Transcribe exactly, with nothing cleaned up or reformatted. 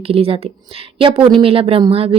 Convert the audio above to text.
केली जाते. या पौर्णिमेला ब्रह्मा.